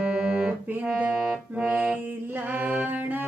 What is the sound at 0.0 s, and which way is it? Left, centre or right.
Music, centre.